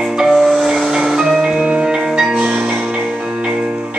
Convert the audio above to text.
(no speech)